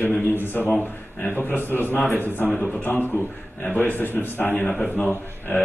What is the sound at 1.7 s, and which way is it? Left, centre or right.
Speech, left.